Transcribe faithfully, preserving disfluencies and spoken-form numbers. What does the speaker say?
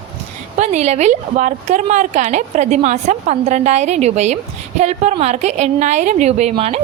ഇപ്പോൾ നിലവിൽ വർക്കർമാർക്കാണ് പ്രതിമാസം പന്ത്രണ്ടായിരം രൂപയും ഹെൽപ്പർമാർക്ക് എണ്ണായിരം രൂപയുമാണ്.